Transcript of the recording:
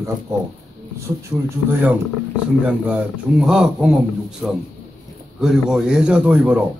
갖고 수출 주도형 성장과 중화공업 육성 그리고 예자 도입으로.